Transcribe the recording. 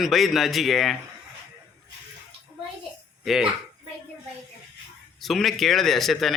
ಬೈದ್ನ ಅಜ್ಜಿಗೆ? ಏ, ಸುಮ್ಮನೆ ಕೇಳಿದೆ ಅಷ್ಟೇ ತಾನೇ.